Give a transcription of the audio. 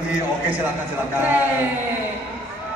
Oke, silakan, silakan. Oke.